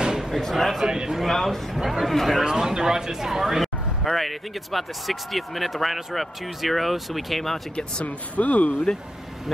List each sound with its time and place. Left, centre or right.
0.3 s speech: centre
0.8 s a man's voice: right
1.1 s speech: centre
2.4 s speech: centre
7.7 s speech: left